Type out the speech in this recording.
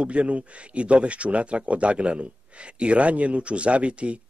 Izgubljenu i dovešću natrag odagnanu, i ranjenu ću zaviti.